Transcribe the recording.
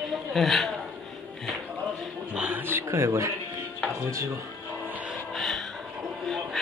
マジかよこれ。55。